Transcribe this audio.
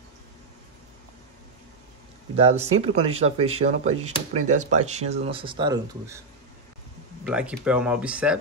Cuidado sempre quando a gente está fechando para a gente não prender as patinhas das nossas tarântulas. Black Pearl Malbicep.